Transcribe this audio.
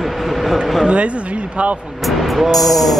The laser's really powerful. Whoa.